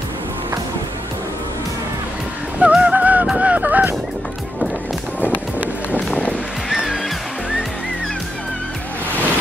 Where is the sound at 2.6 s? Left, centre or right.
Centre.